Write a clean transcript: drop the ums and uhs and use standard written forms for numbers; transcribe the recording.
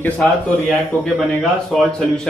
के साथ, तो रिएक्ट होके बनेगा सॉल्ट सोल्यूशन।